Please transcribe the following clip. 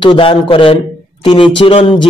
দান করেন, তিনি চিরঞ্জীবী।